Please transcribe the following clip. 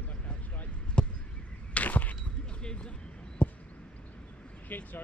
Back out strike.